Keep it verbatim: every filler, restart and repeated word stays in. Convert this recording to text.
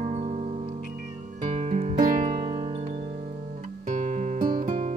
(no speech)